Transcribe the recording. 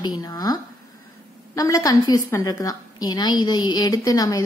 அப்படின்னா நம்மளை கன்ஃபியூஸ் பண்றதுக்கு தான். ஏன்னா இதை எடுத்து நம்ம